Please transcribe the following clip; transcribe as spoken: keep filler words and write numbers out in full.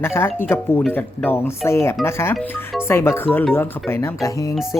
นะคะ อีกระปูนี่ก็ดองแซ่บนะคะ ใส่บะเขือเหลืองเข้าไปน้ำกะแห้งแซ